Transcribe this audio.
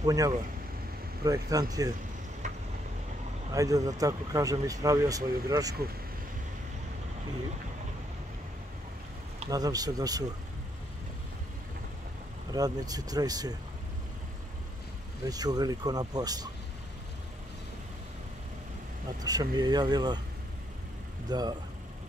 Ispunjava. Projektant je, ajde da tako kažem, ispravio svoju grešku i nadam se da su radnici Tracy već uveliko na poslu. Nataša mi je javila da